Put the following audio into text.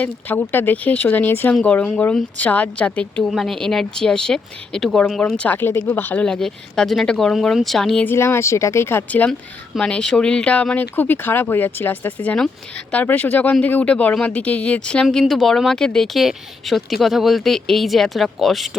ঠাকুরটা দেখে সোজা নিয়েছিলাম গরম গরম চা, যাতে একটু মানে এনার্জি আসে। একটু গরম গরম চা খেলে দেখবে ভালো লাগে, তার জন্য একটা গরম গরম চা নিয়েছিলাম আর সেটাকেই খাচ্ছিলাম। মানে শরীরটা মানে খুবই খারাপ হয়ে যাচ্ছিলো আস্তে আস্তে যেন। তারপরে সোজা ওখান থেকে উঠে বড়মার দিকে গিয়েছিলাম, কিন্তু বড়মাকে দেখে সত্যি কথা বলতে এই যে এতটা কষ্ট।